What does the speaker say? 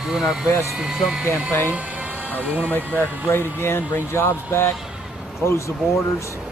Doing our best for the Trump campaign. We want to make America great again, bring jobs back, close the borders.